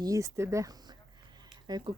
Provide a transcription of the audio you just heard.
Їсти, де.